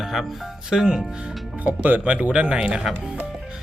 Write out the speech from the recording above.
นะครับ ซึ่ง พอเปิดมาดูด้านในนะครับ